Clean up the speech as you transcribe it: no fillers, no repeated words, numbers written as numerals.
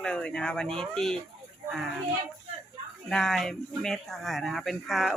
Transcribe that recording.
เลยนะคะ วันนี้ที่ ได้เมตตานะคะ เป็นค่า